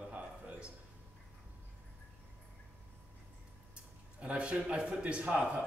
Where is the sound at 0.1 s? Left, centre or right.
Right.